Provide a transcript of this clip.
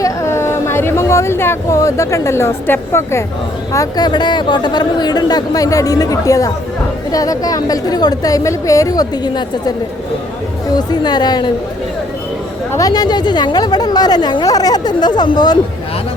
മാരിയമ്മൻ കോവിലിന്റെ ആ ഇതൊക്കെ ഉണ്ടല്ലോ, സ്റ്റെപ്പൊക്കെ, അതൊക്കെ ഇവിടെ കോട്ടപ്പറമ്പ് വീടുണ്ടാക്കുമ്പോൾ അതിന്റെ അടിയിൽ നിന്ന് കിട്ടിയതാണ്. എന്നിട്ട് അതൊക്കെ അമ്പലത്തിൽ കൊടുത്ത് അതിന്മേൽ പേര് കൊത്തിക്കുന്നു അച്ചച്ചന്റെ, UC Narayanan. അതാ ഞാൻ ചോദിച്ചത്, ഞങ്ങളിവിടെ ഉള്ളവരാ, ഞങ്ങളറിയാത്ത എന്താ സംഭവം.